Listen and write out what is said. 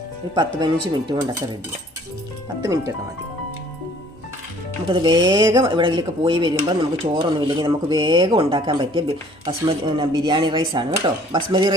ഒരു 10-15 മിനിറ്റ് കൊണ്ടൊക്കെ റെഡിയാണ്. 10 മിനിറ്റൊക്കെ മതി. നമുക്കത് വേഗം എവിടെയെങ്കിലുമൊക്കെ പോയി വരുമ്പോൾ നമുക്ക് ചോറൊന്നുമില്ലെങ്കിൽ നമുക്ക് വേഗം ഉണ്ടാക്കാൻ പറ്റിയ ബസ്മതി ബിരിയാണി റൈസാണ് കേട്ടോ. ബസ്മതി.